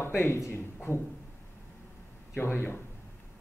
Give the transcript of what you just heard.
背景库，就会有。